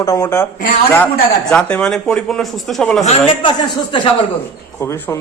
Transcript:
মোটা মোটা। হ্যাঁ, অনেক মোটা কাটা। যাতে মানে পরিপূর্ণ সুস্থ সবল আছে ভাই। 100% সুস্থ সবল গরু। খুবই সুন্দর।